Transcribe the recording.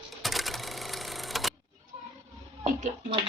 ఇట్లా.